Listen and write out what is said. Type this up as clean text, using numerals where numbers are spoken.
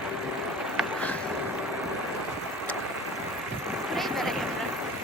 ঘুরেই বেড়াই আমরা।